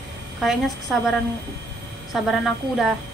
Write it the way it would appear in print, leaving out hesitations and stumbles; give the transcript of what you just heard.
Kayaknya kesabaran aku udah.